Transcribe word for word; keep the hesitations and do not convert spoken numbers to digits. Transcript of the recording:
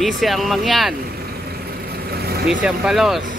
Busy ang Mangyan. Busy ang Palos.